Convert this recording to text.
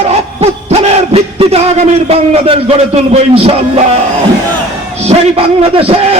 অভ্যুত্থানের ভিত্তিতে আগামীর বাংলাদেশ গড়ে তুলব ইনশাআল্লাহ। সেই বাংলাদেশে।